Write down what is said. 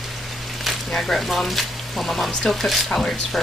Yeah, I grew up, my mom still cooks collards for